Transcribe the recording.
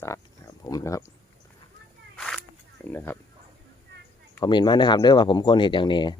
สระผมนะครับ นะครับ คอมเมนต์มานะครับเด้อว่าผมควรเฮ็ดอย่างนี้